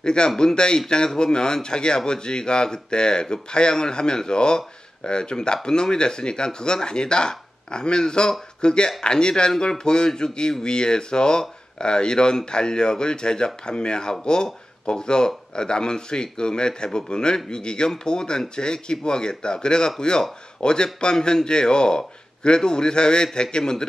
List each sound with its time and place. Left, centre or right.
0.0 s speech: left